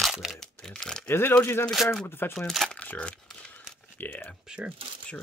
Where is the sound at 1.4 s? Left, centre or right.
Left.